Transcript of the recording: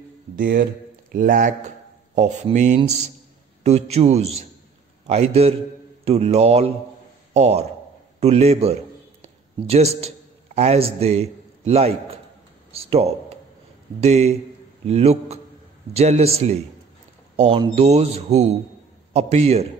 Their lack of means to choose either to loll or to labor, just as they like. Stop. They look jealously on those who appear.